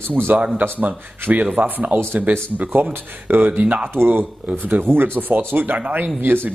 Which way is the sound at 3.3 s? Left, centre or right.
Right.